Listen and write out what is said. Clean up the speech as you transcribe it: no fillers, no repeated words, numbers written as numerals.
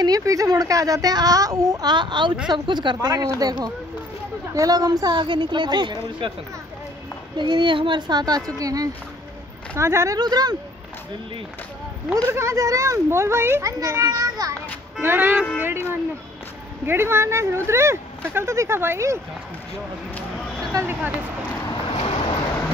नहीं, पीछे मुड़ के आ जाते हैं, आ ऊ आ आउच सब कुछ करते हैं। वो देखो ये लोग हमसे आगे निकले थे, लेकिन ये हमारे साथ आ चुके हैं। कहाँ जा रहे हैं रुद्रम? दिल्ली। रुद्र कहाँ जा रहे हैं हम? बोल भाई। नारायण गेड़ी मारने। गेड़ी मारना है रुद्र। शकल तो दिखा भाई, शकल दिखा दे इसको।